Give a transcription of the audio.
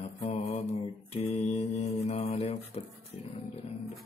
അപ്പോൾ 104 32 2.